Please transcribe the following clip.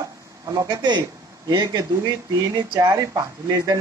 ଆମ କେତେ? 1, 2, 3, 4, 5, less than.